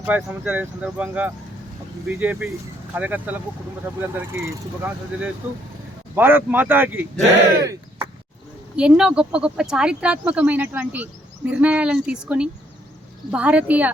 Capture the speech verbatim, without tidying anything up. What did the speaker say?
ముప్పై సంవత్సరాల సందర్భంగా బీజేపీ కార్యకర్తలకు, కుటుంబ సభ్యులందరికీ శుభాకాంక్షలు తెలియజేస్తూ, భారత్ మాతాకి. ఎన్నో గొప్ప గొప్ప చారిత్రాత్మకమైనటువంటి నిర్ణయాలను తీసుకొని భారతీయ.